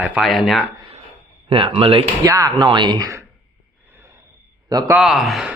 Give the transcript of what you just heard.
ายไฟอันเนี้ย เนี่ยมันเลยยากหน่อย แล้วก็